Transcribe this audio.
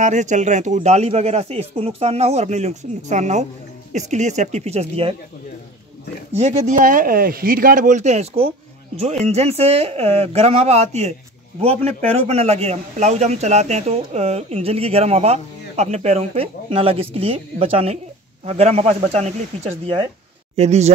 से चल रहे हैं तो कोई डाली वगैरह से इसको नुकसान ना हो और अपने लिए नुकसान ना हो, इसके लिए सेफ्टी फीचर्स दिया है। ये क्या दिया है, हीट गार्ड बोलते हैं इसको। जो इंजन से गर्म हवा आती है वो अपने पैरों पर न लगे। हम प्लाऊ जब हम चलाते हैं तो इंजन की गर्म हवा अपने पैरों पे न लगे, इसके लिए बचाने, गर्म हवा से बचाने के लिए फीचर्स दिया है। यदि।